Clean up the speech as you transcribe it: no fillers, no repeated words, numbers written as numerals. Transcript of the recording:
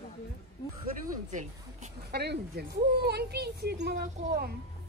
Хрюндель. Хрюндель. Фу, он писает молоком.